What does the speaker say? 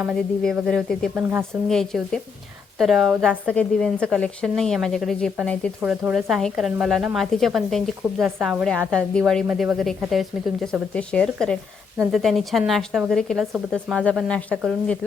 मध्ये दिवे वगैरे होते, ते पण घासून घ्यायचे होते. तर जास्त काही दिव्यांचं कलेक्शन नाही आहे माझ्याकडे, जे पण आहे ते थोडं थोडंच आहे, कारण मला ना मातीच्या पणत्यांची खूप जास्त आवड आहे. आता दिवाळीमध्ये वगैरे एखाद्या वेळेस मी तुमच्यासोबत ते शेअर करेल. नंतर त्यांनी छान नाश्ता वगैरे केला, सोबतच माझा पण नाश्ता करून घेतला.